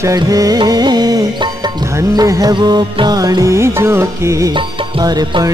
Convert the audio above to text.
चढ़े, धन्य है वो प्राणी जो कि अर्पण।